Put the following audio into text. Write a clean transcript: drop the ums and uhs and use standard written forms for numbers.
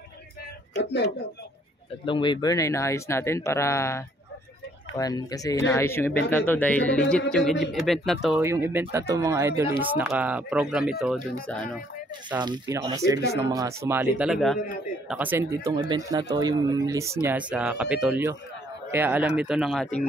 Tatlo. Tatlong waiver na inaayos natin para kasi inaayos yung event na to dahil legit yung event na to. Yung event na to, mga idol, is naka-program ito dun sa ano, sa pinaka-master list ng mga sumali talaga. Nakasend itong event na to, yung list niya sa Kapitolyo. Kaya alam ito ng ating